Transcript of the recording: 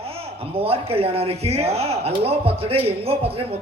అమ్మవారి కళ్యాణానికి అల్లో పచ్చడి ఎంగో పచ్చడి.